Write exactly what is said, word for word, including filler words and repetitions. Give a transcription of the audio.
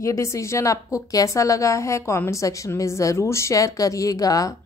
ये डिसीजन आपको कैसा लगा है कमेंट सेक्शन में ज़रूर शेयर करिएगा।